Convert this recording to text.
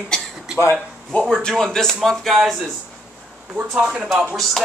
But what we're doing this month, guys, is we're talking about, we're stepping.